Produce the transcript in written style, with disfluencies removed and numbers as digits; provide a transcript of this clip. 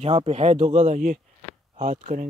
यहाँ पे है दो गधा, ये हाथ करेंगे।